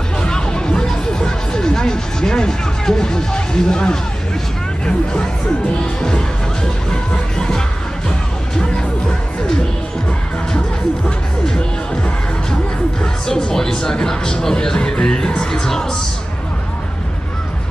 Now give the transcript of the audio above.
Nein, geh rein, will ich nicht. Diese rein. So, Freunde, ich sage Dankeschön, auf Wiedersehen. Links geht's raus.